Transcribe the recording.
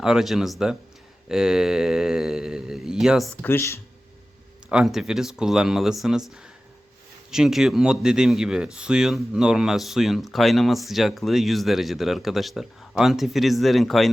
Aracınızda yaz kış antifriz kullanmalısınız. Çünkü mod dediğim gibi suyun, normal suyun kaynama sıcaklığı 100 derecedir arkadaşlar. Antifrizlerin kaynama